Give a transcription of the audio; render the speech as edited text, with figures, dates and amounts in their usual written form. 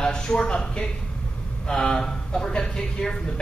Short up kick, uppercut kick here from the